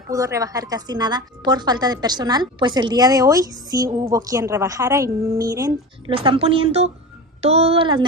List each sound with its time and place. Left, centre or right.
0.1 s a woman's voice: centre